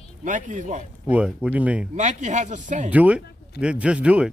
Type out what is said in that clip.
Nike is what? What? What do you mean? Nike has a saying. Do it. Just do it.